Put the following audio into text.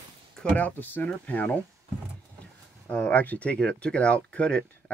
Cut out the center panel. Actually took it out, cut it.